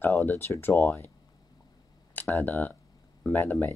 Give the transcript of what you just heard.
Ode to Joy and Madman.